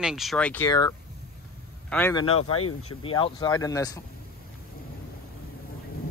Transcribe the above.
Strike here. I don't even know if I even should be outside in this.